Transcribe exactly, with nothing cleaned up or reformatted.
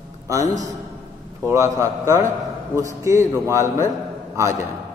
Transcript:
अंश, थोड़ा सा कण उसके रुमाल में आ जाए।